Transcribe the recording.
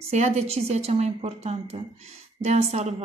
Să ia decizia cea mai importantă de a salva.